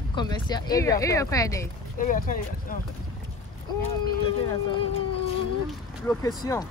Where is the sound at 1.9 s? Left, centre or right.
Left.